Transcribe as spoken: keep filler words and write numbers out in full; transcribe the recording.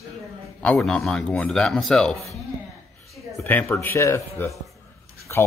I would not mind going to that myself. The Pampered Chef, the